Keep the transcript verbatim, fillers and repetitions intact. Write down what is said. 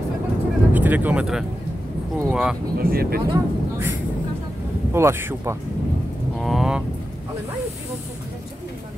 štyri kilometre. Fúha. Bola šupa. No. Ale majú pivo cukre, čo by nemali?